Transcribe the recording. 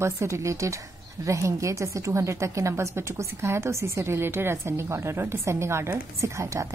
से रिलेटेड रहेंगे। जैसे 200 तक के नंबर्स बच्चों को सिखाए तो उसी से related ascending order और डिसेंडिंग ऑर्डर सिखाए जाते हैं।